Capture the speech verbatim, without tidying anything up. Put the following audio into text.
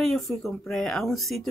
Yo fui y compré a un sitio.